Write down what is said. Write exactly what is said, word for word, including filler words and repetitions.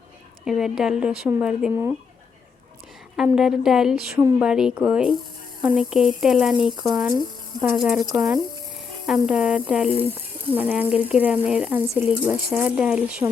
এবার ডালটা সোমবার দিমু। আমরা ডাল সোমবারই কই, অনেকেই তেলানি কন, বাগার কন। আমরা ডাল মানে আগের গ্রামের আঞ্চলিক ভাষা ডাল।